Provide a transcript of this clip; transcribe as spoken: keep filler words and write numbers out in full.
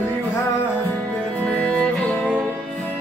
You hide in dead man's clothes?